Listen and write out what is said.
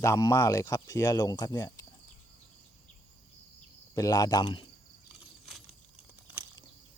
ดำมากเลยครับเพี้ยลงครับเนี่ย เป็นลาดำ